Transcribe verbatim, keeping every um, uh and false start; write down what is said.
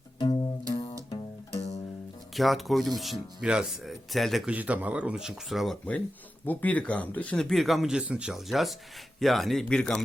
Kağıt koyduğum için biraz telde gıcırdama var. Onun için kusura bakmayın. Bu bir gamdı. Şimdi bir gam incesini çalacağız. Yani bir gam.